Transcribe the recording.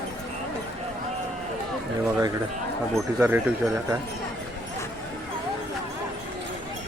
हे बघा इकडे हा बोटीचा रेट विचारूया काय.